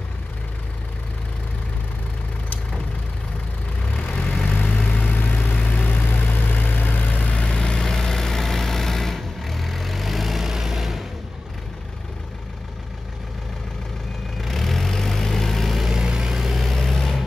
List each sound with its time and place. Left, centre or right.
3.9 s vehicle: left
7.5 s vehicle: centre
14.4 s vehicle: centre
16.6 s vehicle: centre